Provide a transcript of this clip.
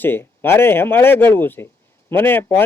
છે, મારે હેમાળે ગળવું છે. મને.